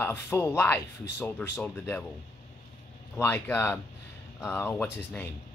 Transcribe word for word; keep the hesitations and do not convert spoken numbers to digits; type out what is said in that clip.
A full life who sold their soul to the devil. Like, uh, uh, what's his name?